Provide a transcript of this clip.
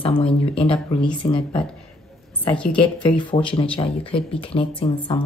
Somewhere and you end up releasing it, but it's like you get very fortunate here. You could be connecting with someone.